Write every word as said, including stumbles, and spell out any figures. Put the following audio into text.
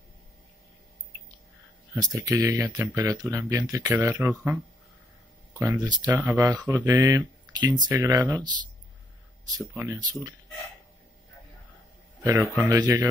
Hasta que llegue a temperatura ambiente queda rojo. Cuando está abajo de quince grados se pone azul. Pero cuando llega